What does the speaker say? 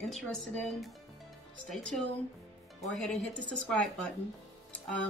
Interested in, stay tuned. Go ahead and hit the subscribe button.